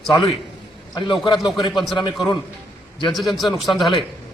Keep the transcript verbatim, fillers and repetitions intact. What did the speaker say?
चालू आहे आणि लवकरात लवकर हे पंचनामे करून ज्यांचं ज्यांचं नुकसान झालंय.